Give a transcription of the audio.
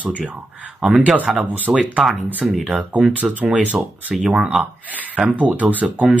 数据哈，我们调查的50位大龄剩女的工资中位数是12000，全部都是工。